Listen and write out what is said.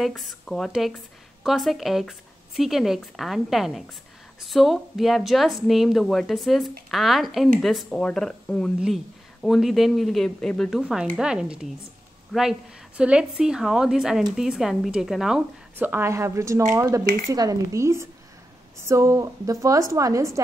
X, cot x, cosec x, secant x and tan x. So we have just named the vertices and in this order only. Only then we will be able to find the identities, right? So let's see how these identities can be taken out. So I have written all the basic identities. So the first one is